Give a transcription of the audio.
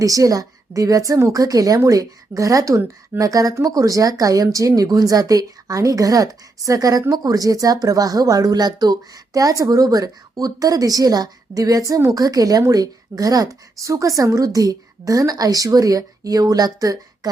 दिशेला दिव्याचं मुख केल्यामुळे घरातून नकारात्मक ऊर्जा कायमची निघून जाते आणि घरात सकारात्मक ऊर्जेचा प्रवाह वाढू लागतो. त्याचबरोबर उत्तर दिशेला दिव्याचं मुख केल्यामुळे घरात सुख समृद्धी, धन ऐश्वर येऊ लागतं.